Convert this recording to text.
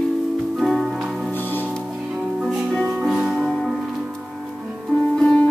(no speech)